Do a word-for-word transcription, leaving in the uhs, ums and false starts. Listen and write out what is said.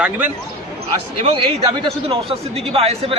রাখবেন। এবং এই দাবিটা শুধু নওশাদ সিদ্দিকী বা আইএসএফ এর।